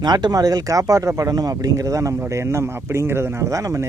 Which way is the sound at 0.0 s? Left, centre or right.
Right.